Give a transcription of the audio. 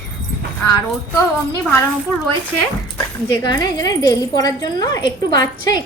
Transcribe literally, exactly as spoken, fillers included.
আর ওর তো অমনি ভালো নুপুর রয়েছে, যে কারণে এই জন্য ডেলি পরার জন্য একটু বাচ্চা।